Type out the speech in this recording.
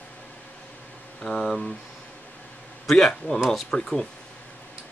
But yeah, all in all, it's pretty cool.